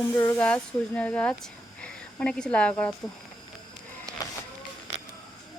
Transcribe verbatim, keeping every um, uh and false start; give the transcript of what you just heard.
কুমড়োর গাছ, সজনের গাছ, অনেক কিছু লাগা করাতো।